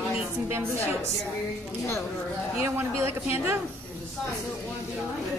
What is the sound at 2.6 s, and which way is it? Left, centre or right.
Speech, right.